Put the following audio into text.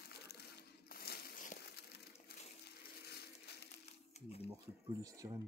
Il y a des morceaux de polystyrène.